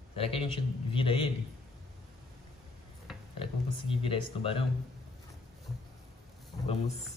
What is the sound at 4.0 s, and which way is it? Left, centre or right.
Speech, centre.